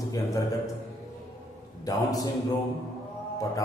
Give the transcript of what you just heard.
के अंतर्गत down syndrome, Patau.